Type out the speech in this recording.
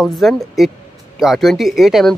28 mm।